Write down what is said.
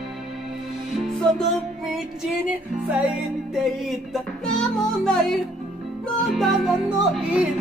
その道に咲いていた名もない野花の。